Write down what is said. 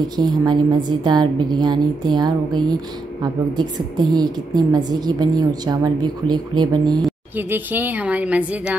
देखिए हमारी मज़ेदार बिरयानी तैयार हो गई है। आप लोग देख सकते हैं ये कितने मज़े की बनी और चावल भी खुले खुले बने हैं। ये देखिए हमारी मज़ेदार।